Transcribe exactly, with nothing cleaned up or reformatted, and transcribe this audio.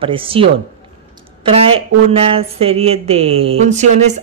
Presión. Trae una serie de funciones.